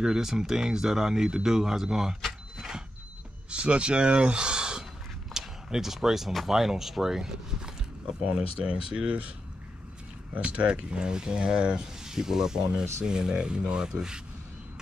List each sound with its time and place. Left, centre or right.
0.0 s speech: centre
2.2 s vehicle: centre
3.4 s speech: right; by 7.7 s centre
8.6 s speech: right
10.3 s speech: right; by 14.2 s centre